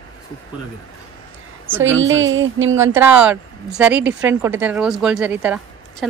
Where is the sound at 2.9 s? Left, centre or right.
Centre.